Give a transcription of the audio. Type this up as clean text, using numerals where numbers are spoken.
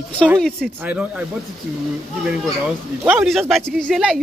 So who eats it? I don't. I bought it to give anybody that wants to eat. Why would you just buy chicken? You like.